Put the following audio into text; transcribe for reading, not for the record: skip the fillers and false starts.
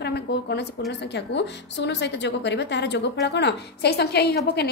ଆମେ କୌଣସି ପୂର୍ଣ୍ଣ ସଂଖ୍ୟାକୁ ଶୂନ ସହିତ ଯୋଗ କରିବା, ତାହାର ଯୋଗଫଳ କ'ଣ? ସେଇ ସଂଖ୍ୟା ହିଁ ହେବ କି?